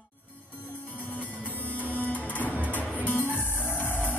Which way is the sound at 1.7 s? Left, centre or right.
Left.